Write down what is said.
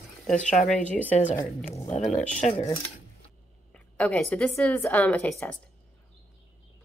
Those strawberry juices are loving that sugar. Okay, so this is a taste test.